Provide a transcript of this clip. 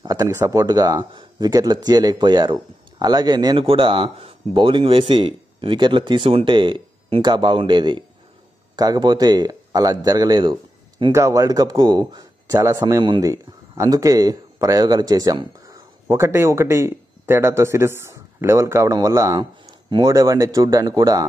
అతనికి సపోర్టుగా వికెట్లు తీయలేకపోయారు. అలాగే నేను కూడా బౌలింగ్ వేసి వికెట్లు తీసి ఉంటే ఇంకా బాగుండేది. కాకపోతే అలా జరగలేదు. ఇంకా వరల్డ్ కప్కు చాలా సమయం ఉంది, అందుకే ప్రయోగాలు చేశాం. 1-1 తేడాతో సిరీస్ లెవెల్ కావడం వల్ల మూడో వన్డే చూడడానికి కూడా.